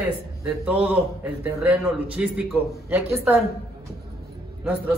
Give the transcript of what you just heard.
De todo el terreno luchístico. Y aquí están nuestros.